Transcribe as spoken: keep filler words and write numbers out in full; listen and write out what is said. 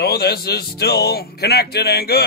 So this is still connected and good.